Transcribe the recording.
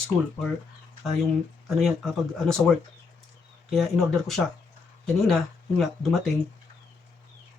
School or yung ano yan, pag ano sa work. Kaya in-order ko siya. Kanina, yun nga, dumating.